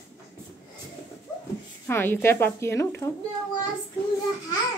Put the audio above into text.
हाँ ये कैप आपकी है ना, उठाओ।